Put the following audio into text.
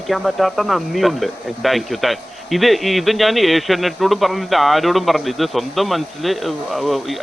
പറ്റാത്ത നന്ദിയുണ്ട്. Thank you. ഇത് ഞാൻ ഏഷ്യാനെറ്റിനോടും പറഞ്ഞില്ല, ആരോടും പറഞ്ഞില്ല. ഇത് സ്വന്തം മനസ്സിൽ.